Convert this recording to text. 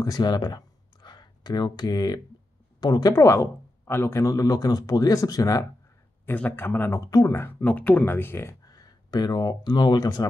Que sí vale la pena. Creo que por lo que he probado, a lo que nos podría decepcionar es la cámara nocturna. Nocturna, dije, pero no lo voy a alcanzar.